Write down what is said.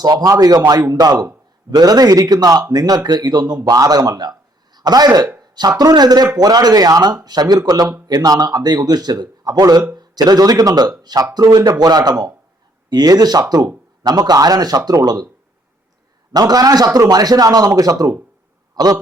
സ്വാഭാവികമായി ഉണ്ടാകും. വെറുതെ ഇരിക്കുന്ന നിങ്ങൾക്ക് ഇതൊന്നും ബാധകമല്ല. അതായത് ശത്രുവിനെതിരെ പോരാടുകയാണ് ഷമീർ കൊല്ലം എന്നാണ് അദ്ദേഹം ഉദ്ദേശിച്ചത്. അപ്പോൾ ചിലർ ചോദിക്കുന്നുണ്ട്, ശത്രുവിന്റെ പോരാട്ടമോ? ഏത് ശത്രു? നമുക്ക് ആരാണ് ശത്രു ഉള്ളത്? നമുക്ക് ആരാണ് ശത്രു? മനുഷ്യനാണോ നമുക്ക് ശത്രു? അതോ